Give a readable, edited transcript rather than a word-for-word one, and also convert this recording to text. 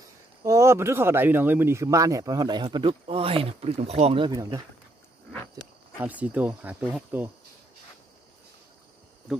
ໂອ້ ປາດຸກເຂົາກໍໄດ້ພີ່ນ້ອງເອີຍ ມື້ນີ້ຄືໝານແທ້ ປາຮອດໄດ້ຮອດປາດຸກ. ໂອ້ຍ ປາດຸກນ້ຳຂອງເດີພີ່ນ້ອງເດີ ສາມສີ່ໂຕ ຫ້າໂຕ ຫົກໂຕ ປາດຸກ